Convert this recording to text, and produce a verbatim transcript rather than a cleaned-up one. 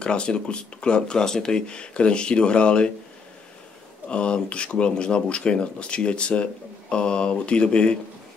Krásně to, krásně tady kladenští dohráli a trošku byla možná bouřka i na, na střídačce a od té doby.